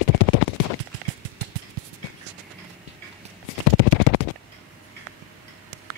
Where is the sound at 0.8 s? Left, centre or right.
Right.